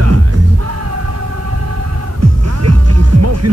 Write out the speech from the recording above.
Smoking.